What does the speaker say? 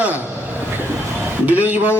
Dinesh Bhau.